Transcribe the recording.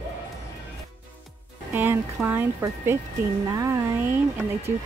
Anne Klein for $59, and they do